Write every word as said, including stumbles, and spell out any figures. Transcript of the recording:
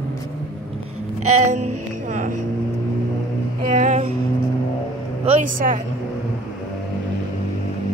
And, uh, yeah, really sad.